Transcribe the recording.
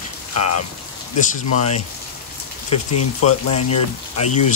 This is my 15-foot lanyard. I use